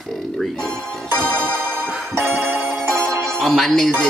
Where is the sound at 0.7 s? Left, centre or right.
Right.